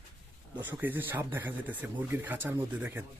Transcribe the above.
দর্শক, এই যে সাপ দেখা যাইতেছে মুরগির খাঁচার মধ্যে, দেখেন।